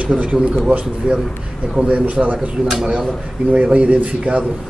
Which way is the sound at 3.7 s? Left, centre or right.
Right.